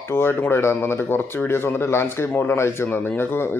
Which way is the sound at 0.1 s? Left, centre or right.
Left.